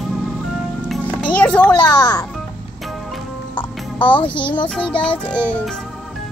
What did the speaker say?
And here's Olaf. All he mostly does is